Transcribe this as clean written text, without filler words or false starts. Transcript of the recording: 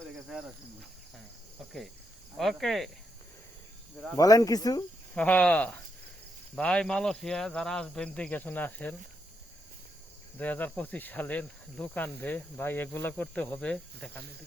ওকে ওকে। বলেন কিছু। হ্যাঁ ভাই, মালয়েশিয়া যারা আসবেন দেখে শুনে আসেন। 2025 সালের লোক আনবে ভাই, এগুলো করতে হবে দেখানো।